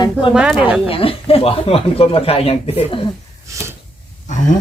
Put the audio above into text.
เพิ่งมาเนี่ยล่ะ บอกมันคนมาขายอย่างเต้ อ๋อ